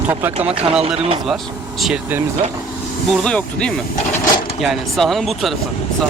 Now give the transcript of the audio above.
Topraklama kanallarımız var, şeritlerimiz var. Burada yoktu değil mi? Yani sahanın bu tarafı.